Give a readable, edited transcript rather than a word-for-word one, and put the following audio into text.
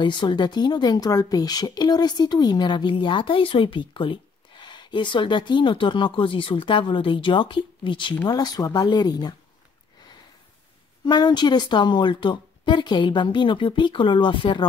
Il soldatino dentro al pesce e lo restituì meravigliata ai suoi piccoli. Il soldatino tornò così sul tavolo dei giochi vicino alla sua ballerina. Ma non ci restò molto, perché il bambino più piccolo lo afferrò.